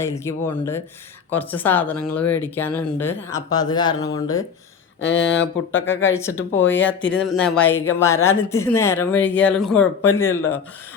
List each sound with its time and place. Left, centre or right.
0.0 s speech: centre
4.9 s speech: left
6.1 s speech: centre